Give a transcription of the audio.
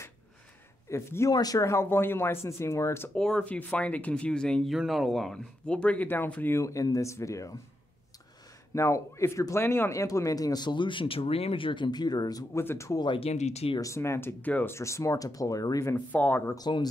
If you aren't sure how volume licensing works, or if you find it confusing, you're not alone. We'll break it down for you in this video. Now, if you're planning on implementing a solution to reimage your computers with a tool like MDT or Symantec Ghost or Smart Deploy or even Fog or Clones